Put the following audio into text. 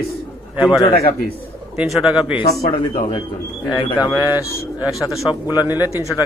300 টাকা পিস। 300 টাকা পিস। সব কটা নিতে হবে একদম। একদম একসাথে সবগুলা নিলে 300 টাকা।